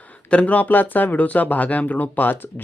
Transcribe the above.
तर मित्रांनो, आपला आजचा व्हिडिओचा भाग आहे मित्रांनो 5.